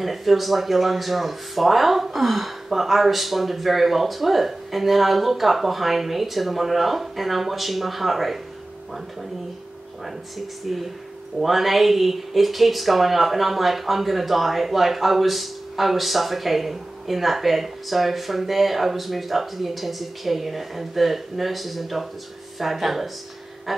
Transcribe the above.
And it feels like your lungs are on fire. But I responded very well to it. And then I look up behind me to the monitor and I'm watching my heart rate. 120, 160, 180. It keeps going up and I'm like, I'm gonna die. Like I was suffocating in that bed. So from there I was moved up to the intensive care unit and the nurses and doctors were fabulous.